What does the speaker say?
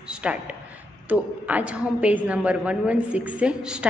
Start. तो आज हम पेज नंबर 116 से स्टार्ट।